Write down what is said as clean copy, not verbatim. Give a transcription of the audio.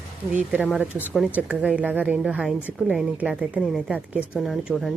ఇది తిరమర చూసుకొని చక్కగా ఇలాగా 2 హ్యాండ్స్కు లైనింగ్ క్లాత్ అయితే నేనైతే అతికేస్తున్నాను చూడండి.